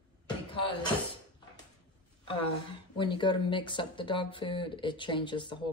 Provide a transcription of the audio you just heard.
Because when you go to mix up the dog food, it changes the whole